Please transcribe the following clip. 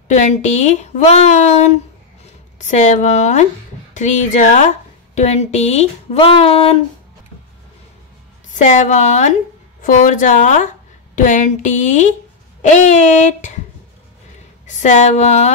21, 7 3 जा 21, 7 4 जा 28, 7।